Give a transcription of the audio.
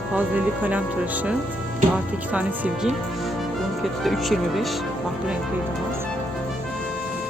Hazneli kalem tıraşı artı 2 tane silgi. Bunun fiyatı da 3.25. Farklı renkleri de var.